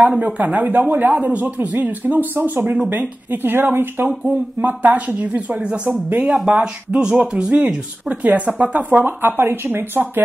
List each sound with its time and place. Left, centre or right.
0.2 s speech: right
4.2 s speech: right